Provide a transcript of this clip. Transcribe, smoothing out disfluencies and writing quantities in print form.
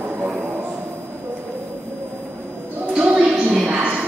当駅では。